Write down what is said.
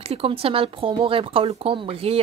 قلت لكم ثمن البرومو غيبقاو لكم غير.